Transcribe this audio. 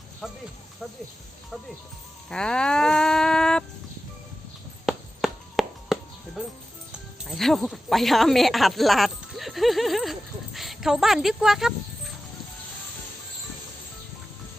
ครับดิครับดิครับดิ ครับ ไปเบิ่ง ไปแล้วไปหาแม่อาดลาด เข้าบ้านดีกว่าครับ